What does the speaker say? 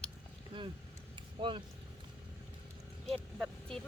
คน เผ็ดแบบจี๊ด